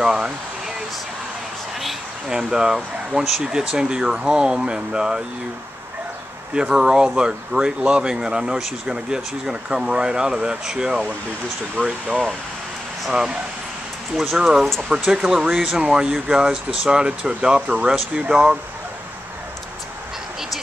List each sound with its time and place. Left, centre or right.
0.0 s speech: centre
2.2 s speech: centre
6.5 s speech: centre
14.1 s speech: centre